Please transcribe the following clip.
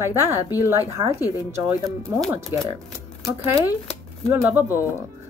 Like that. Be lighthearted, enjoy the moment together. Okay? You're lovable.